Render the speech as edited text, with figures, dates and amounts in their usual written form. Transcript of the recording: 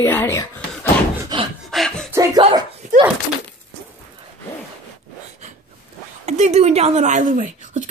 Get out of here. Take cover. I think they went down that alleyway. Let's